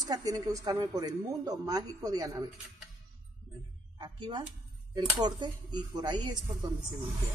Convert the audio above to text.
Tienen que buscarme por El Mundo Mágico de Anabel. Bueno, aquí va el corte y por ahí es por donde se voltea.